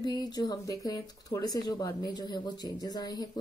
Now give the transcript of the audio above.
भी जो हम देख रहे हैं थोड़े से जो बाद में जो है वो चेंजेस आए हैं।